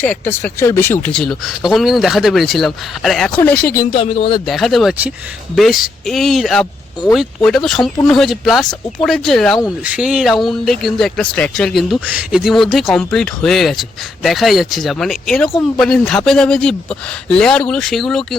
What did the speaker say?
একটা স্ট্রাকচার বেশি উঠেছিল, তখন কিন্তু দেখাতে পেরেছিলাম। আর এখন এসে কিন্তু আমি তোমাদের দেখাতে পারছি বেশ এই ওইটা তো সম্পূর্ণ হয়েছে, প্লাস উপরের যে রাউন্ড, সেই রাউন্ডে কিন্তু একটা স্ট্রাকচার কিন্তু ইতিমধ্যেই কমপ্লিট হয়ে গেছে, দেখাই যাচ্ছে যা। মানে এরকম মানে ধাপে ধাপে যে লেয়ারগুলো সেগুলো।